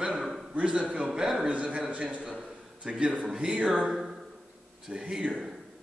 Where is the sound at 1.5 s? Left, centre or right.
Right.